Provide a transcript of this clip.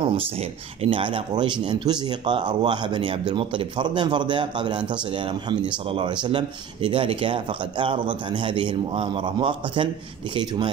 مستحيل. إن على قريش أن تزهق أرواح بني عبد المطلب فردا فردا قبل أن تصل إلى محمد صلى الله عليه وسلم، لذلك فقد أعرضت عن هذه المؤامرة مؤقتا لكي.